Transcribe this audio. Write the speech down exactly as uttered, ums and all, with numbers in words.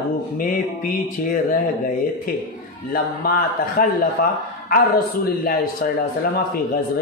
में पीछे रह गए थे। लम्मा तखल्लफ़ा अर रसूलिल्लाह सल्लल्लाहु अलैहि वसल्लम फी ग़ज़वा।